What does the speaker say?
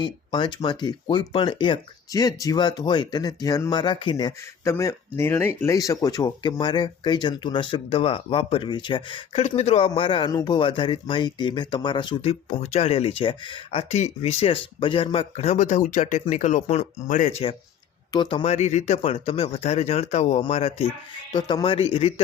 પાંચમાંથી કોઈ પણ એક જે જીવાત હોય તેને ધ્યાનમાં રાખીને તમે નિર્ણય લઈ શકો છો કે મારે કઈ જંતુનાશક દવા વાપરવી છે. ખેડૂત મિત્રો, આ મારા અનુભવ આધારિત માહિતી મેં તમારા સુધી પહોંચાડેલી છે. આથી વિશેષ બજારમાં ઘણા બધા ઊંચા ટેકનિકલો પણ મળે છે, તો તમારી રીતે પણ તમે વધારે જાણતા હો અમારાથી, તો તમારી રીતે.